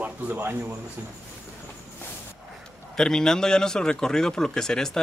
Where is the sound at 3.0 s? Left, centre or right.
Centre.